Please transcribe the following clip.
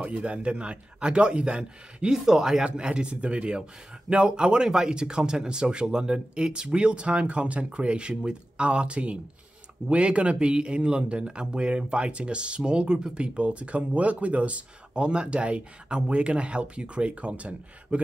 You then, didn't I? I got you then. You thought I hadn't edited the video. No, I want to invite you to Content and Social London. It's real-time content creation with our team. We're going to be in London and we're inviting a small group of people to come work with us on that day, and we're going to help you create content. We're